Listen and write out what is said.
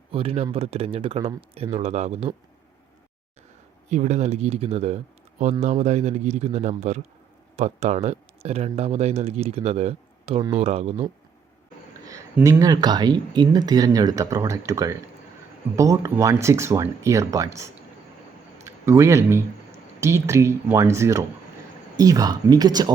ഒരു നമ്പർ തിരഞ്ഞെടുക്കണം എന്നുള്ളതാകുന്നു. ഇവിടെ നൽകിയിരിക്കുന്നത്, ഒന്നാമതായി നൽകിയിരിക്കുന്ന നമ്പർ 10 ആണ്. രണ്ടാമതായി നൽകിയിരിക്കുന്നത് 90 ആകുന്നു. നിങ്ങൾക്കായി ഇന്ന് തിരഞ്ഞെടുത്ത പ്രോഡക്റ്റുകൾ: boat 161 earbuds, Realme T310. ഇവ മികച്ച.